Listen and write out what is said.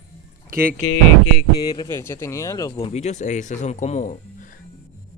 ¿Qué referencia tenían los bombillos? Esos son como.